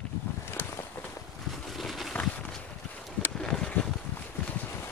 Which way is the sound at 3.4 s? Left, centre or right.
Centre.